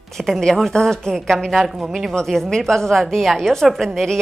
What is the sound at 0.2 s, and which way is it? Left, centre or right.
A woman's voice, centre.